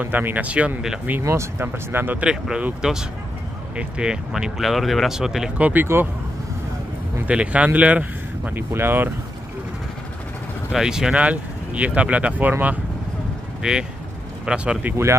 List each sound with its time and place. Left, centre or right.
0.0 s speech: right
1.2 s speech: right
2.2 s speech: centre
5.6 s speech: right
7.2 s speech: right
8.7 s speech: right
10.7 s speech: centre
11.1 s speech: right
13.6 s speech: centre